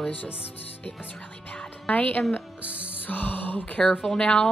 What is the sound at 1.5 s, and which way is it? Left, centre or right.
Music, left.